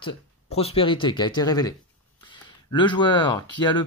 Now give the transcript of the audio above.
Prospérité qui a été révélée. Le joueur qui a le